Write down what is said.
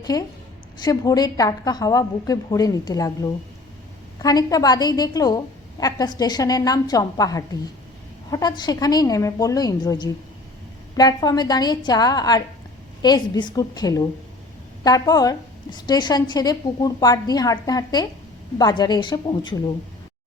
দেখে সে ভোরের টাটকা হাওয়া বুকে ভরে নিতে লাগলো। খানিকটা বাদেই দেখলো একটা স্টেশনের নাম চম্পাহাটি। হঠাৎ সেখানেই নেমে পড়ল ইন্দ্রজিৎ। প্ল্যাটফর্মে দাঁড়িয়ে চা আর এস বিস্কুট খেলো। তারপর স্টেশন ছেড়ে পুকুর পাড় দিয়ে হাঁটতে হাঁটতে বাজারে এসে পৌঁছলো।